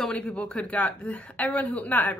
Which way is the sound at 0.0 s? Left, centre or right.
Centre.